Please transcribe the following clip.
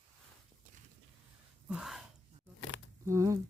อืม